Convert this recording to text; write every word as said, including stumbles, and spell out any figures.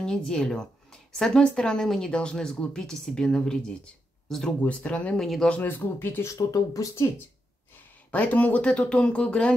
Неделю. С одной стороны, мы не должны сглупить и себе навредить. С другой стороны, мы не должны сглупить и что-то упустить. Поэтому вот эту тонкую грань